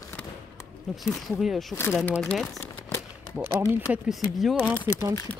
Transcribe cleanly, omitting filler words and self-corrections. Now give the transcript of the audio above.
Donc c'est fourré chocolat noisette. Bon, hormis le fait que c'est bio, hein, c'est plein de sucre.